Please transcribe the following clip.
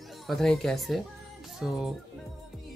पता नहीं कैसे। सो।